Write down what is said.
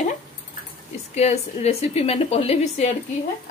हैं। इसके रेसिपी मैंने पहले भी शेयर की है।